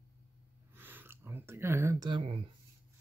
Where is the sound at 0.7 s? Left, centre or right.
Centre.